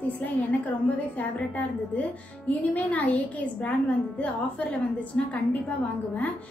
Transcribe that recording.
எனக்கு ரொம்பவே ஃபேவரட்டாக இருந்தது. இனிமேல் நான் ஏகேஎஸ் பிராண்ட் வந்தது ஆஃபரில் வந்துச்சுன்னா கண்டிப்பாக வாங்குவேன்.